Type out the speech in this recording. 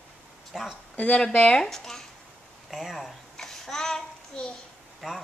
Dog. Is that a bear? Bear. Dog.